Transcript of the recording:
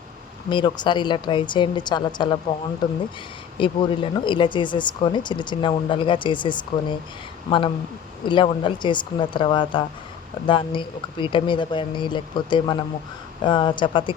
మీరు ఒకసారి ఇలా ట్రై చేయండి, చాలా చాలా బాగుంటుంది. ఈ పూరీలను ఇలా చేసేసుకొని చిన్న చిన్న ఉండలుగా చేసేసుకొని మనం ఇలా ఉండలు చేసుకున్న తర్వాత దాన్ని ఒక పీట మీద కానీ లేకపోతే మనము చపాతీ.